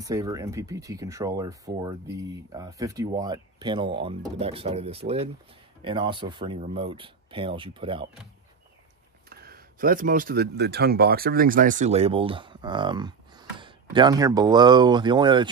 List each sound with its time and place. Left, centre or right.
0.0 s speech: centre
9.3 s speech: right